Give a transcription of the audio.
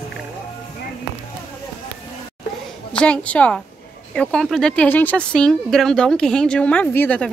Gente, ó, eu compro detergente assim, grandão, que rende uma vida, tá vendo?